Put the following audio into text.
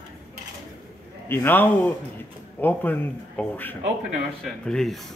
In our open ocean. Open ocean. Please.